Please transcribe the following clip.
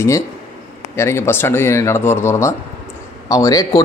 இறங்கி bus stand நடந்து வர தூரம் தான். அவங்க ரேட் கோட்.